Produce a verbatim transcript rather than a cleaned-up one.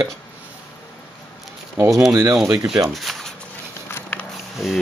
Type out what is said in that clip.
Heureusement, on est là, on récupère. Et